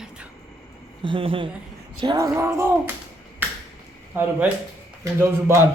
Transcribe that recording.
શેના કર દો. સારું ભાઈ, હું જાઉં છું બહાર.